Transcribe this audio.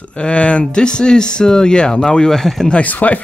And this is, yeah, now you have a nice wife.